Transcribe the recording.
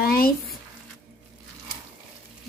Guys.